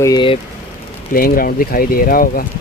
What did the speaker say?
तो ये playing ground दिखाई दे रहा होगा।